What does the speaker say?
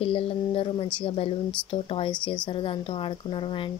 పిల్లలందరూ మంచిగా బెలూన్స్ తో టాయ్స్ చేశారు, దాంతో ఆడుకున్నారు. అండ్.